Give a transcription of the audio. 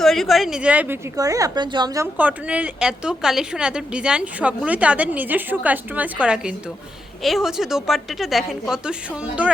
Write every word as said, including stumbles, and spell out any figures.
তৈরি করে, নিজেরাই বিক্রি করে। আপনার জমজম কটনের এত কালেকশন, এত ডিজাইন, সবগুলোই তাদের নিজস্ব কাস্টমাইজ করা কিন্তু। এই হচ্ছে দোপাট্টাটা, দেখেন কত সুন্দর।